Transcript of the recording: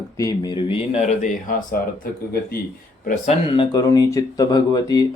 भक्ती मिरवी नरदेहा सार्थक गती. प्रसन्न करुणी चित्त भगवती.